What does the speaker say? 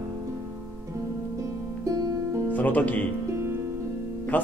その時、